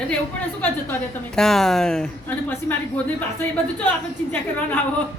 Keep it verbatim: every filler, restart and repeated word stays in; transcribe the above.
એવું પણ શું કાં જતા રહ્યા તમે? તાર. અને પછી મારી ગોદની પાસે એ બધું જો આપણે ચિંતા કરવાના આવો.